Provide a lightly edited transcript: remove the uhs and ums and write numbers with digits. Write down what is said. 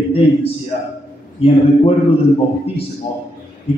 Penitencia y en recuerdo del bautismo.